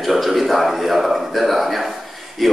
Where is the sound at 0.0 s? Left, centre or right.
Centre.